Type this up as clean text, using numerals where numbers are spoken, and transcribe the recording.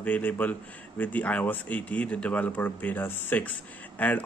Available with the iOS 18 developer beta 6. And